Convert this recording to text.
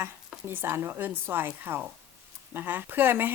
อีสานว่าเอิ้นซอยเข่า นะคะ เพื่อไม่